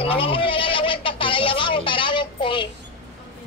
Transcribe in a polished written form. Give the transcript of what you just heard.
No vamos a dar la vuelta hasta allá abajo, tarados con.